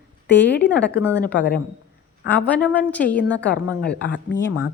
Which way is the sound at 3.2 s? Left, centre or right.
Left.